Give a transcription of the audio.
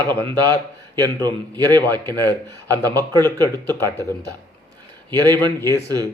வந்தார் என்றும் இறைவாக்கினர் அந்த மக்களுக்கு எடுத்து காட்டுகின்றார். இறைவன் இயேசு.